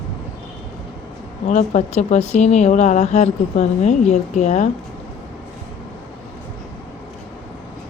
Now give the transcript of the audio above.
எவ்வளோ பச்சை பசேன்னு எவ்வளோ அழகாக இருக்குது பாருங்கள் இயற்கையாக.